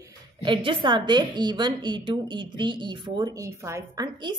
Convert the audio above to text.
Edges are there E1, E2, E3, E4, E5 and E6.